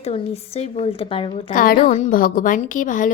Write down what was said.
তো নিশ্চয়ই বলতে পারবো, কারণ ভগবানকে ভালো।